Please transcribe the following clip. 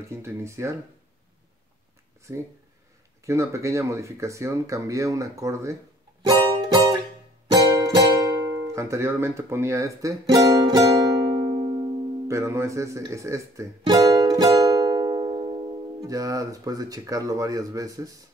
Quinto inicial, ¿sí? Aquí una pequeña modificación, cambié un acorde. Anteriormente ponía este, pero no es ese, es este. Ya después de checarlo varias veces.